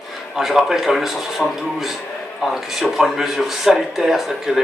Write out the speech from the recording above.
Je rappelle qu'en 1972, donc ici on prend une mesure salutaire, c'est-à-dire que